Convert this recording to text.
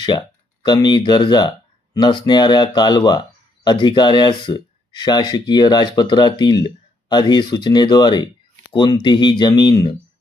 कमी दर्जा नसणाऱ्या कालवा अधिकाऱ्यास शासकीय राजपत्रातील अधिसूचनेद्वारे कोणतीही जमीन.